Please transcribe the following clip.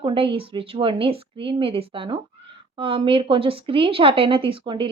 ఈ switch బోర్డ్ని screen మీద ఇస్తాను, మీరు కొంచెం స్క్రీన్ షాట్ అయినా తీసుకోండి.